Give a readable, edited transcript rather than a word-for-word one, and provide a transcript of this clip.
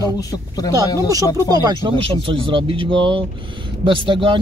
Do usług, które mają na Tak, no muszą próbować, no muszą coś zrobić, bo bez tego.